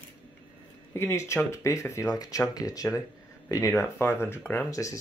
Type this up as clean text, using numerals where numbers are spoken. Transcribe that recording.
You can use chunked beef if you like a chunkier chili, but you need about 500 grams. This is